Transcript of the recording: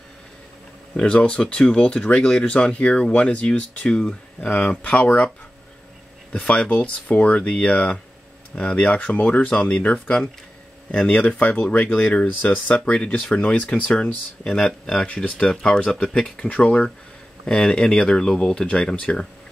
There's also two voltage regulators on here. One is used to power up the 5 volts for the actual motors on the Nerf gun, and the other 5 volt regulator is separated just for noise concerns, and that actually just powers up the PIC controller and any other low voltage items here.